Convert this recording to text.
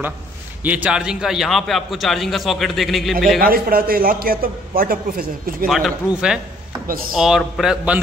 ये चार्जिंग का, यहाँ पे आपको चार्जिंग का सॉकेट देखने के लिए मिलेगा। बारिश पड़ा तो ये लॉक किया तो वाटर प्रूफ है सर, कुछ भी वाटर प्रूफ है बस। और बंद।